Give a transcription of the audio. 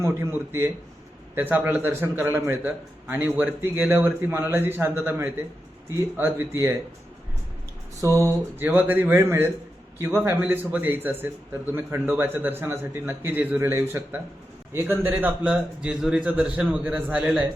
मोठी मूर्ती आहे, त्याचं आपल्याला दर्शन करायला मिळतं आणि वरती गेल्यावरती मनाला जी शांतता मिळते ती अद्वितीय आहे. सो जेव्हा कधी वेळ मिळेल किंवा फॅमिलीसोबत यायचं असेल तर तुम्ही खंडोबाच्या दर्शनासाठी नक्की जेजुरीला येऊ शकता. एकंदरीत आपलं जेजुरीचं दर्शन वगैरे झालेलं आहे.